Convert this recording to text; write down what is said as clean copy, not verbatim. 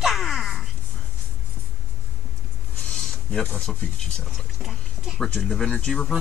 Yep, that's what Pikachu sounds like. Regenerative Energy, Reverse.